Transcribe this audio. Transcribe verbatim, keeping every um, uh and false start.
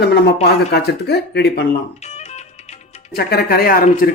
நம்ம நம்ம பாகை காய்ச்சறதுக்கு ரெடி பண்ணலாம். சர்க்கரை கரைய ஆரம்பிச்சிருக்கு.